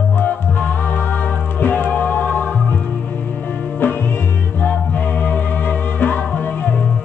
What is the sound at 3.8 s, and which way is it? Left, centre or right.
Music, left.